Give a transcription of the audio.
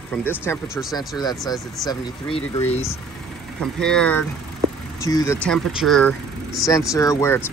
From this temperature sensor that says it's 73 degrees compared to the temperature sensor where it's